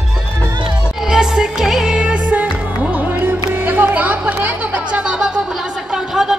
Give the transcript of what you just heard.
देखो बाप है तो बच्चा बाबा को बुला सकता है। उठाओ।